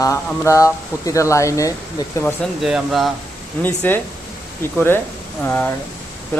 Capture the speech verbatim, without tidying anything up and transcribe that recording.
আমরা প্রতিটা লাইনে দেখতে পাচ্ছেন যে আমরা নিচে কি করে।